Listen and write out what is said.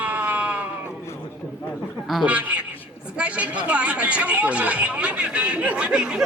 Скажіть, будь ласка, чи може